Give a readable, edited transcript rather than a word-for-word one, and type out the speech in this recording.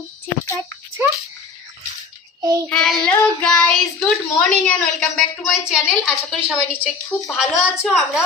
ঠিক আছে। Hello guys, good morning and welcome back to my channel. আশা করি সবাই নিশ্চয়ই খুব ভালো আছো। আমরা।